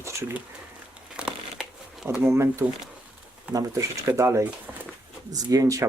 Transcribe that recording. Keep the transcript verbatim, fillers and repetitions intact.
Czyli od momentu, nawet troszeczkę dalej, zgięcia.